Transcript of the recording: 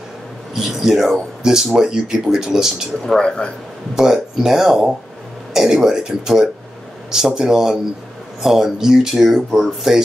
You know, this is what you people get to listen to. Right, right. But now anybody can put something on YouTube or Facebook.